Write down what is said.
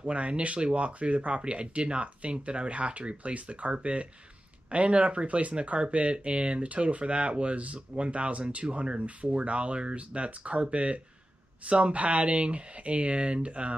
When I initially walked through the property, I did not think that I would have to replace the carpet. I ended up replacing the carpet, and the total for that was $1,204. That's carpet, some padding, and